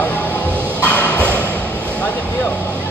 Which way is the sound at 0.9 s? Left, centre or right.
Left.